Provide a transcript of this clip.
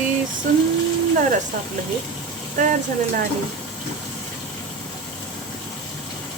सुंदर असं आपलं हे तयार झालेलं आहे.